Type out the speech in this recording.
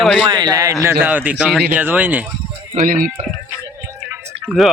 હું લાઈટ નથી આવતી, કહટિયા જ હોય ને. ઓલી. જો.